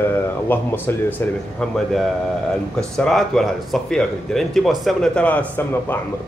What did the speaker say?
اللهم صل وسلم على محمد، المكسرات ولا هذه تصفيها وتقدر. انت تبغى السمنة، ترى السمنة طعم.